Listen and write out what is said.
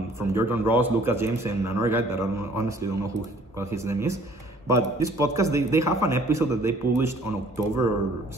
From Jordan Ross, Lucas James, and another guy that I honestly don't know what his name is. But this podcast, they have an episode that they published on October.